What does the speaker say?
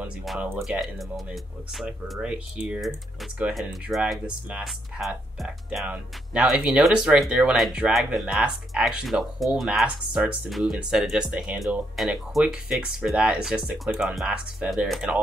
Ones you want to look at in the moment. Looks like we're right here. Let's go ahead and drag this mask path back down. Now, if you notice right there, when I drag the mask, actually the whole mask starts to move instead of just the handle. And a quick fix for that is just to click on mask feather and all